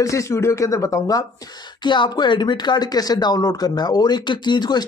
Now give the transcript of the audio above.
इस वीडियो के अंदर बताऊंगा कि आपको एडमिट कार्ड कैसे डाउनलोड करना है और एक एक चीज को।